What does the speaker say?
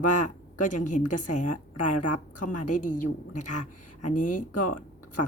ว่าก็ยังเห็นกระแสรายรับเข้ามาได้ดีอยู่นะคะ อันนี้ก็ฝาก